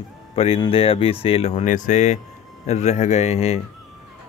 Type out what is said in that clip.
परिंदे अभी सेल होने से रह गए हैं।